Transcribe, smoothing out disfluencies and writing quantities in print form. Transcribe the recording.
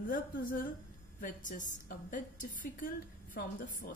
Another puzzle which is a bit difficult from the first.